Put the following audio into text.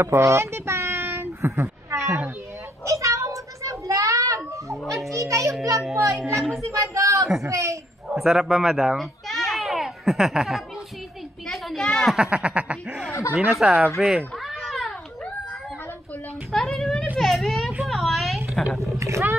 Po. Ayan, di ba? Isama mo to sa vlog! Magkita yung vlog mo. I-vlog mo si Madam. Wait. Masarap ba, madam? Yeah! Masarap yung sisig pizza nila. Hindi nasabi. Alam ko lang. Para naman na, bebe. Kumaway.